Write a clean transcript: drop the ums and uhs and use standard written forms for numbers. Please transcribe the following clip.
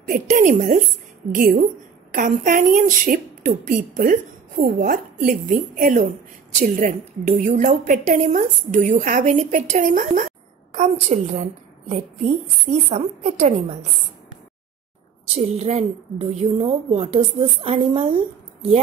Pet animals give companionship to people who are living alone. Children, do you love pet animals? Do you have any pet animal? Come children, let me see some pet animals. Children, do you know what is this animal?